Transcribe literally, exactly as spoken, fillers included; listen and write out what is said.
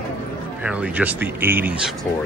Apparently just the eighties floor.